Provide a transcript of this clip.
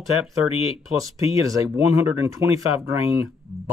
Tap 38 plus P. It is a 125 grain.